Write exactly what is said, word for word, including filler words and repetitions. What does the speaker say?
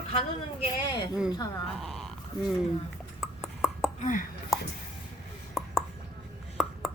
가누는 게 음. 좋잖아. 음.